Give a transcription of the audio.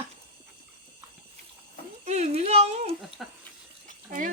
Bilang.